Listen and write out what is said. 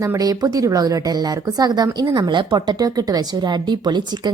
നമ്മുടെ പുതിയൊരു വ്ളോഗിലോട്ട് എല്ലാവർക്കും സ്വാഗതം. ഇന്ന് നമ്മൾ പൊട്ടറ്റോ ഒക്കെ ഇട്ട് വെച്ച ഒരു അടിപൊളി ചിക്കൻ